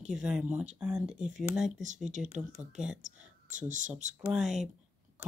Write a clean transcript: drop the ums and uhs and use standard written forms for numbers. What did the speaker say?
Thank you very much. And if you like this video, don't forget to subscribe.